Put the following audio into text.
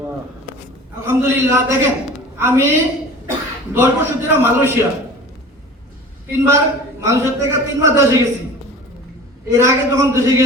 আলহামদুলিল্লাহ। দেখেন, আমি 10 বছর ধরে মালয়েশিয়া, তিনবার মালয়েশিয়া থেকে তিনবার দেশে গেছি। এর আগে যখন দেশে।